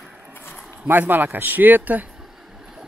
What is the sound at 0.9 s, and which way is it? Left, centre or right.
Speech, right.